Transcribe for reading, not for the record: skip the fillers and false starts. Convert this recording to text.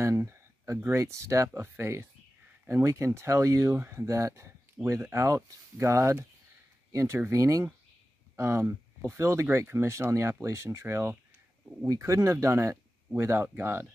A great step of faith. And we can tell you that without God intervening, fulfill the Great Commission on the Appalachian Trail, we couldn't have done it without God.